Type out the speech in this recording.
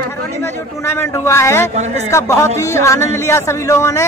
में जो टूर्नामेंट हुआ है इसका बहुत ही आनंद लिया सभी लोगों ने।